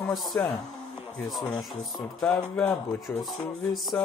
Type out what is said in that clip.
Namuose. Visur aš visur tave bučiuosiu visą.